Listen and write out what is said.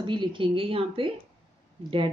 सभी लिखेंगे यहाँ पे।